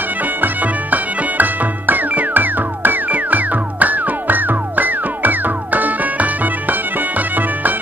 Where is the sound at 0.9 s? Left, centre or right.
Right.